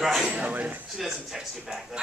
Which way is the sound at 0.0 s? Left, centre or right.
Centre.